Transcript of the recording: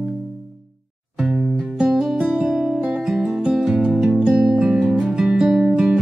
(no speech)